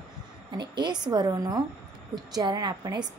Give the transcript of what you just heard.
અને એ સ્વરોનો ઉચ્ચારણ આપણે.